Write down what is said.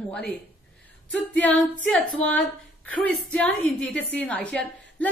Hmu a ni. Chutiang chiah chuan Kristian intih te zingah hian.